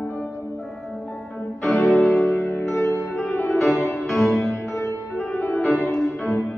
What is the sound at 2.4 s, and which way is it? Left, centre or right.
Music, left.